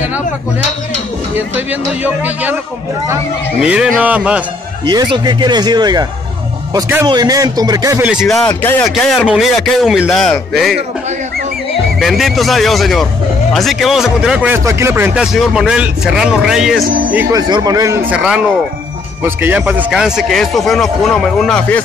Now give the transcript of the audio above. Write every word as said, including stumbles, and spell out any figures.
Ganado para colear y estoy viendo yo que ya no completamos. Mire nada más. ¿Y eso qué quiere decir, oiga? Pues qué movimiento, hombre, qué felicidad, que haya, que haya armonía, que haya humildad. ¿Eh? Bendito sea Dios, señor. Así que vamos a continuar con esto. Aquí le presenté al señor Manuel Serrano Reyes, hijo del señor Manuel Serrano, pues que ya en paz descanse, que esto fue una, una, una fiesta.